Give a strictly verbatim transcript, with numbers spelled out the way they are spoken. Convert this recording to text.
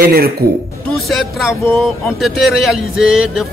Enerco. Tous ces travaux ont été réalisés de